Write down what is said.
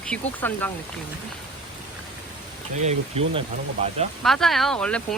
귀곡산장 느낌인데. 자기야 이거 비 오는 날 가는 거 맞아? 맞아요. 원래.